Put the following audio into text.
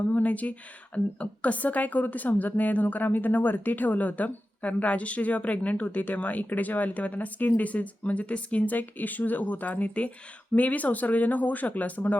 Mummy म्हणायची, कसं काय करू ते समजत नाही धनु, कारण आम्ही त्यांना वरती ठेवलं होतं. कारण राजश्री जेव्हा प्रेग्नंट होती तेव्हा इकडे जेव्हा आली तेव्हा त्यांना स्किन डिसीज म्हणजे ते स्किनचा एक इश्यू होता आणि ते मे बी संसर्गजन्य होऊ शकलं असतं. मग.